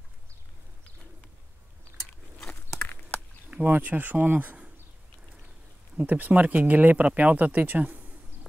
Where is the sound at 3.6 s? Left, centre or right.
Right.